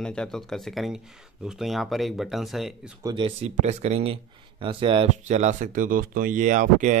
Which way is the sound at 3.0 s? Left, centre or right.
Centre.